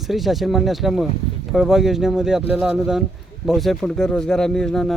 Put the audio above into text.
Nursery शासनमान्य असल्यामुळं फळबाग योजनेमध्ये आपल्याला अनुदान, भाऊसाहेब फुंडकर रोजगार हमी योजना.